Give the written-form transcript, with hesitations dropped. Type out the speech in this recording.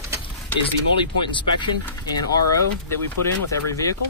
Is the multi-point inspection and RO that we put in with every vehicle.